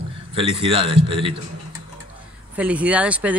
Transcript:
Felicidades, Pedrito. Felicidades, Pedrito.